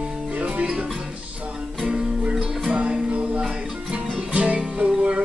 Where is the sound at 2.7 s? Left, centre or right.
Right.